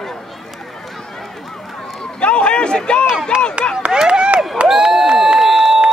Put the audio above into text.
Go, Harrison, go, go, go!